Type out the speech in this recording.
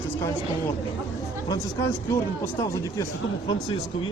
Францисканського ордену. Францисканський орден постав завдяки святому Францискові.